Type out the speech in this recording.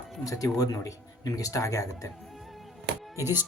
ಒಂದು ಸತಿ ಓದಿ ನೋಡಿ, ನಿಮ್ಗೆ ಇಷ್ಟ ಆಗೇ ಆಗುತ್ತೆ. ಇದಿಷ್ಟು.